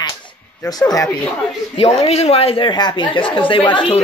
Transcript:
They're so happy. The only reason why they're happy is just because they watch Total.